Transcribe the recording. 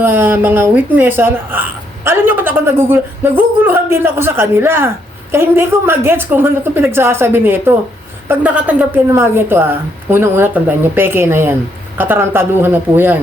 Mga witness, alam niyo ba't ako naguguluhan din ako sa kanila. Kaya hindi ko magets kung ano ito pinagsasabi nito. Pag nakatanggap kayo ng mga ganito, unang-una tandaan nyo, peke na yan. Katarantaduhan na po yan.